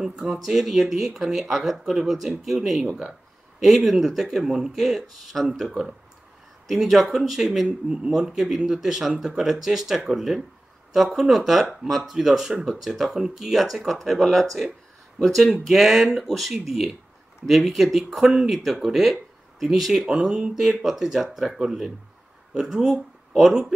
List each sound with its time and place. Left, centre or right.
0.0 s speech: centre
7.6 s speech: centre
15.6 s speech: centre
20.8 s speech: centre